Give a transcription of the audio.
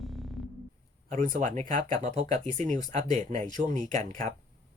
อรุณสวัสดิ์นะครับ กลับมาพบกับ Easy News Update ในช่วงนี้กันครับ